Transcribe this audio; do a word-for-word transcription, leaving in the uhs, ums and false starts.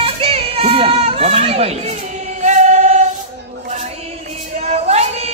Kulia, wamani bai.